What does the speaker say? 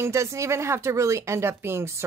It doesn't even have to really end up being